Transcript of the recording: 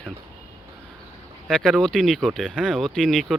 একের অতি নিকটে, হ্যাঁ, অতি নিকটে।